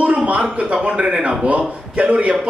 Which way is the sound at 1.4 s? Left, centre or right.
Right.